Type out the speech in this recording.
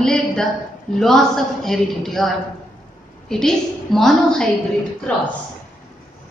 The loss of heredity, or it is monohybrid cross.